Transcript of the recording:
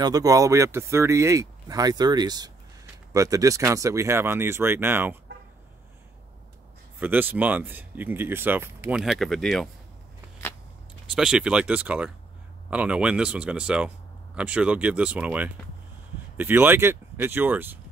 They'll go all the way up to 38, high 30s. But the discounts that we have on these right now, for this month, you can get yourself one heck of a deal. Especially if you like this color. I don't know when this one's going to sell. I'm sure they'll give this one away. If you like it, it's yours.